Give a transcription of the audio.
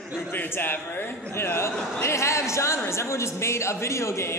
Root Beer Tavern, you know. They didn't have genres. Everyone just made a video game.